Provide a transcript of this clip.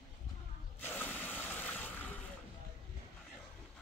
(no speech)